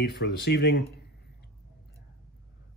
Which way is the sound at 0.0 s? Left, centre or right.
Left.